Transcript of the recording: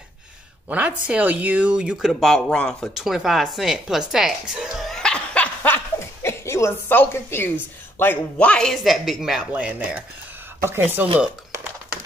When I tell you, you could have bought Ron for 25 cents plus tax. He was so confused. Like, why is that big map laying there? Okay, so look.